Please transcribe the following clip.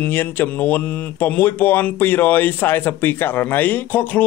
ញៀនចំនួន6242ករណី ឃាត់ខ្លួ